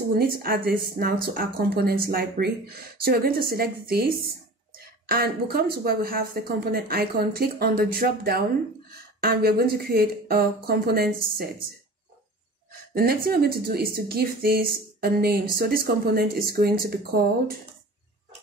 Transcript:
We'll need to add this now to our components library. So we're going to select this and we'll come to where we have the component icon, click on the drop down, and we're going to create a component set. The next thing we're going to do is to give this a name. So this component is going to be called